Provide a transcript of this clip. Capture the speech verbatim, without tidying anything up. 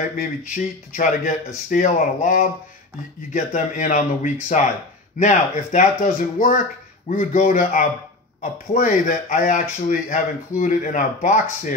Maybe cheat to try to get a steal on a lob. You, you get them in on the weak side. Now, if that doesn't work, we would go to our, a play that I actually have included in our box series.